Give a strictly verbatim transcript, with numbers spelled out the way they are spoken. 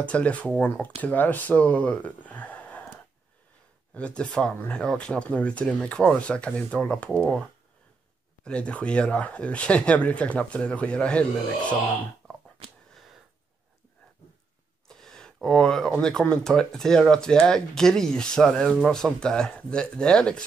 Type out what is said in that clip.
Telefon och tyvärr så, jag vet inte fan, jag har knappt något utrymme kvar så jag kan inte hålla på och redigera. Jag brukar knappt redigera heller liksom. Men, ja. Och om ni kommenterar att vi är grisar eller något sånt där. Det, det är liksom.